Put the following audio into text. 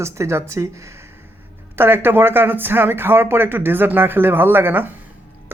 আস্তে যাচ্ছি। তার একটা বড় কারণ হচ্ছে আমি খাওয়ার পর একটু ডেজার্ট না খেলে ভালো লাগে না।